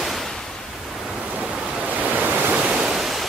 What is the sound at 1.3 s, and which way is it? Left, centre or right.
Waves, centre.